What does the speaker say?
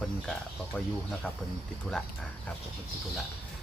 พิ่นก็บ่ค่อยอยู่นะครับเพิ่นติดธุระครับผมเพิ่นติดธุระ